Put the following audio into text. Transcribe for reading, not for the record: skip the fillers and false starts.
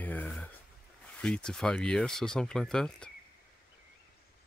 3 to 5 years or something like that.